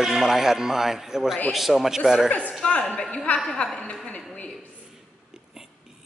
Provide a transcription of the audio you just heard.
Than what I had in mind. It works so much better. The Circa's fun, but you have to have independent weaves.